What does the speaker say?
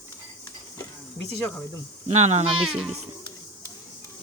বিচি সহ খাবে তুমি? না না না, বেশি বেশি।